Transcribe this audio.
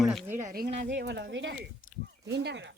રીંગણા છે, ઓલા રીંગણા ભીંડા.